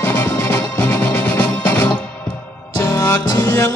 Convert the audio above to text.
จากเชียง